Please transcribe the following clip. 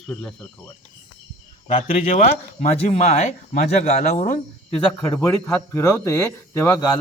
फिरल्यासारखं वाटतं. रात्री जेव्हा माझी माय माझ्या गालावरून तिचा खडबडीत हात फिरवते तेव्हा गाला.